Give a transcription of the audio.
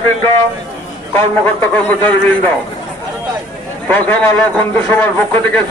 বৃন্দ, কর্মকর্তা কর্মচারী বৃন্দ, প্রথম আলো বন্ধুসভার পক্ষ থেকে।